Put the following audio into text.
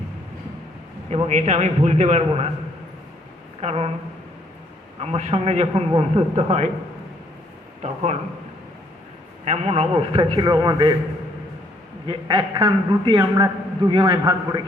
এবং এটা আমি ভুলতে পারবো না, কারণ আমার সঙ্গে যখন বন্ধুত্ব হয় তখন এমন অবস্থা ছিল আমাদের যে একখান রুটি আমরা দুজনায় ভাগ করে।